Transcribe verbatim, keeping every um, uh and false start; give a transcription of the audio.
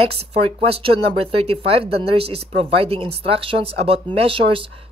Next, for question number thirty-five, the nurse is providing instructions about measures